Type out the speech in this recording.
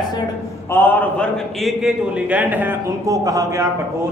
Acid, और वर्ग ए के जो लिगेंड हैं उनको कहा गया कठोर।